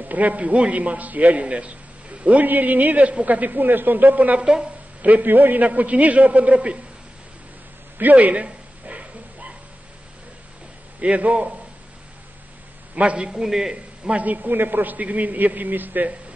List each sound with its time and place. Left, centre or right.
0.1 s a man's voice: right
2.4 s a man's voice: right
5.2 s a man's voice: right
5.7 s a man's voice: right
8.0 s bow-wow: right
11.0 s a man's voice: right
12.9 s a man's voice: right
13.3 s a man's voice: centre
14.0 s a man's voice: right